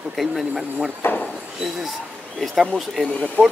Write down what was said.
Porque hay un animal muerto. Entonces, estamos en los reportes.